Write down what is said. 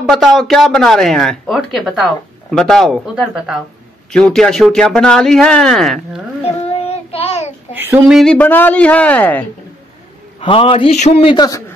बताओ क्या बना रहे हैं? उठ के बताओ। बताओ। उधर बताओ। चूटियां शूटियां बना ली हैं? सुमी भी बना ली है। हाँ जी, शुमी तो।